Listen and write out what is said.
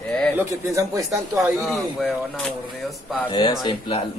Lo que piensan pues tanto ahí. No, huevón, aburridos, parce. Sin